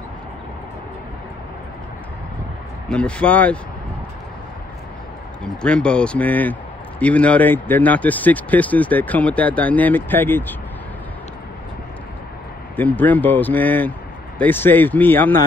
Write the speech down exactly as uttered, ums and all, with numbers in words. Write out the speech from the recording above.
Number five, them Brembos, man. Even though they, they're not the six pistons that come with that dynamic package, them Brembos, man, they saved me. I'm not